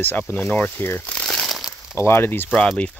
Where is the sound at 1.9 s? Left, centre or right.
Left.